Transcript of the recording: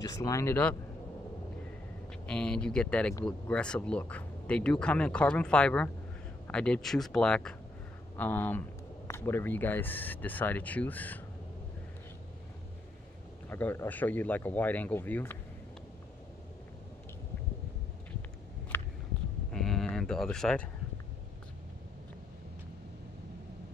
Just line it up and you get that aggressive look. They do come in carbon fiber. I did choose black. Whatever you guys decide to choose. I'll show you like a wide angle view. And the other side.